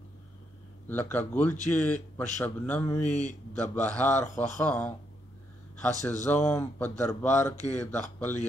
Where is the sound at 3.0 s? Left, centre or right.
Left.